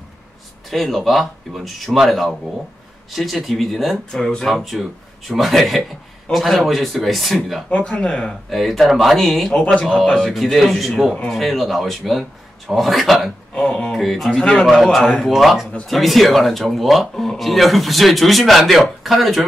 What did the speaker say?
트레일러가 이번 주 주말에 나오고 실제 DVD는 여보세요? 다음 주 주말에 찾아보실 수가 있습니다. 칸나야. 네, 일단은 많이 오빠 지금 바빠, 지금. 기대해 주시고 촬영 중이야. 트레일러 나오시면 정확한 그 DVD에 관한 정보와 DVD에 관한 정보와 실력을 보시면 조심하면 안 돼요. 카메라 조명.